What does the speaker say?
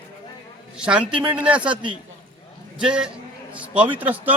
शांती मिळण्यासाठी जे पवित्र स्थळ.